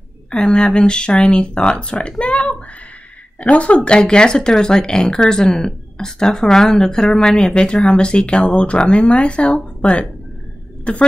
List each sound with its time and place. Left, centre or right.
0.3 s speech: centre